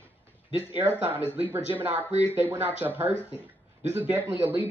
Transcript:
This air sign is Libra, Gemini, Aquarius. They were not your person. This is definitely a Libra.